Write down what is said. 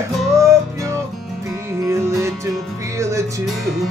Hope you feel it too, feel it too.